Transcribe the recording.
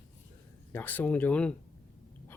약수공정은.